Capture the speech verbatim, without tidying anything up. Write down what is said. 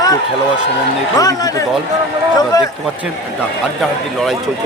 খেলোয়াড় সমন্বয়ে তৈরি দুটো দল আপনারা দেখতে পাচ্ছেন, একটা হাড্ডাহাড্ডি লড়াই চলছে।